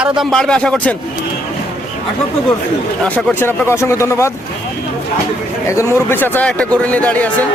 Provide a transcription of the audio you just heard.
আরো দাম বাড়বে আশা করছেন? আশা তো করছি। আশা করছেন। আপনাকে অসংখ্য ধন্যবাদ। একজন মুরব্বী চাচা একটা গরু নিয়ে দাঁড়িয়ে আছেন।